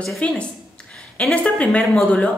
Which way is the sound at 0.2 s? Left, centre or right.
Left.